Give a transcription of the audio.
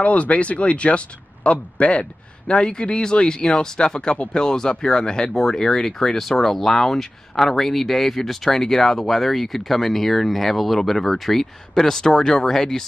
Is basically just a bed. Now you could easily, you know, stuff a couple pillows up here on the headboard area to create a sort of lounge on a rainy day. If you're just trying to get out of the weather, you could come in here and have a little bit of a retreat. Bit of storage overhead. You